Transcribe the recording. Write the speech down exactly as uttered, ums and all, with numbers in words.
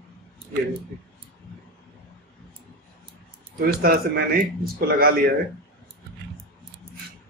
ये देखिए, तो इस तरह से मैंने इसको लगा लिया है।